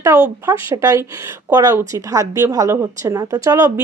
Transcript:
অভ্যাস সেটাই করা উচিত, হাত দিয়ে ভালো হচ্ছে না। তো চলো।